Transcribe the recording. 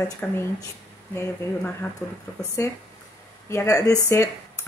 Praticamente. E aí eu venho narrar tudo pra você. E agradecer.